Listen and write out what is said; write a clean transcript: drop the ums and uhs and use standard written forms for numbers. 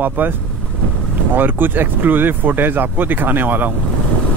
वापस और कुछ एक्सक्लूसिव फुटेज आपको दिखाने वाला हूँ।